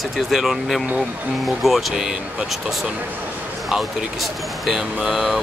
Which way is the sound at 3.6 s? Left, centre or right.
Centre.